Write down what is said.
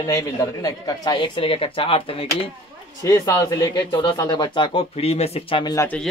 नहीं मिलता था, ठीक ना। कक्षा 1 से लेकर कक्षा 8 तक की 6 साल से लेकर 14 साल तक बच्चा को फ्री में शिक्षा मिलना चाहिए।